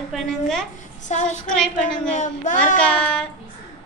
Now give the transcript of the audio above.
பண்ணுங்க, சப்ஸ்கிரைப் பண்ணுங்க. மறக்கா.